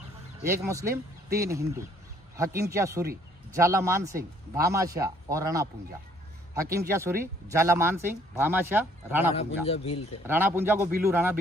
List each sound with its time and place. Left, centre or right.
0.4 s speech: centre
9.3 s a man's voice: centre
10.2 s speech: centre